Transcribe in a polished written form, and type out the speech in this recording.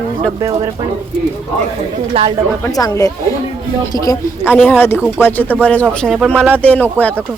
डबे वगैरे पण आहेत. लाल डबे पण चांगले आहेत. ठीक आहे. आणि हळदी कुंकवाचे तर बरेच ऑप्शन आहे, पण मला ते नको आहे आता.